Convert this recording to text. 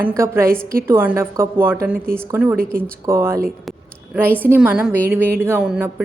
1 cup రైస్కి 2.5 cup వాటర్ని తీసుకొని ఉడికించుకోవాలి. రైస్ని మనం వేడివేడిగా ఉన్నప్పుడు.